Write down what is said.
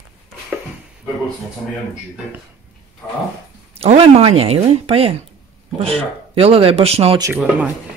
Da smo samo jednu čipit. Pa? Ovo je manje, ili? Pa je. Baš, jel da je baš na očigled manje?